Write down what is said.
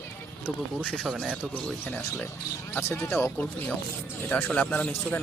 তবু গরু শেষ হবে না, এত গরু এখানে আসলে আছে, যেটা অকল্পনীয়। এটা আসলে আপনারা নিশ্চয়ই।